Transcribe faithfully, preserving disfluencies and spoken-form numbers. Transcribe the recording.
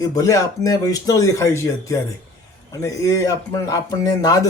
એ ભલે આપને વૈષ્ણવ દેખાય છે અત્યારે અને એ આપણ આપણને નાદ.